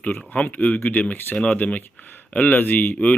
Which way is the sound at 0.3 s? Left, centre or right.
Left.